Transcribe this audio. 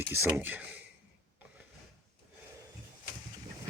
Які самки.